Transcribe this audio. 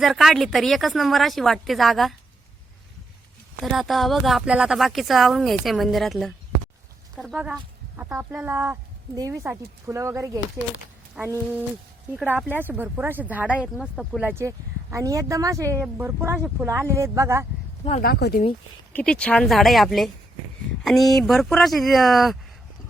जर काढली तर एकच नंबर अशी वाटते जागा. तर आता बघा, आपल्याला आता बाकीचं आवरून घ्यायचंय मंदिरातलं. तर बघा, आता आपल्याला देवीसाठी फुलं वगैरे घ्यायचे आणि इकडं आपले असे भरपूर असे झाडं आहेत मस्त फुलाचे आणि एकदम असे भरपूर असे फुलं आलेले आहेत. बघा, तुम्हाला दाखवते मी किती छान झाडं आहे आपले आणि भरपूर असे.